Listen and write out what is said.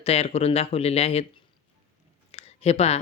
तयार करून दाखवलेले आहेत. हे पहा.